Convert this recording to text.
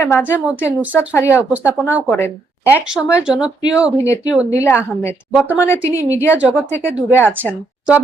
মাঝে মধ্যে নুসরাত ফারিয়া উপস্থাপনাও করেন। এক সময়ের জনপ্রিয় অভিনেত্রী অন্নিলা আহমেদ। বর্তমানে তিনি মিডিয়া জগৎ থেকে দূরে আছেন। তবে।